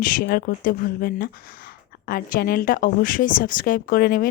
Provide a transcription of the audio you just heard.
Share করতে ভুলবেন না। আর চ্যানেলটা অবশ্যই সাবস্ক্রাইব করে নেবেন।